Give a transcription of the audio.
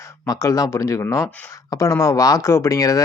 மக்கள் தான் புரிஞ்சுக்கணும். அப்போ நம்ம வாக்கு அப்படிங்கிறத.